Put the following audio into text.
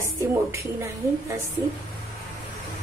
जास्ती मोठी नाही, जास्ती.